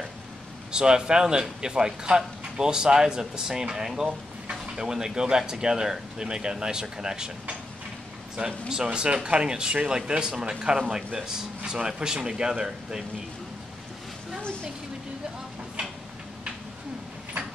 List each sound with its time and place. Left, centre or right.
0.7 s speech: centre
8.4 s speech: centre